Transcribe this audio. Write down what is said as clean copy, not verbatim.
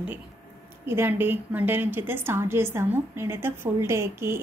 ఇదండి మండే నుంచి అయితే స్టార్ట్ చేస్తాము. నేనైతే ఫుల్ డేకి.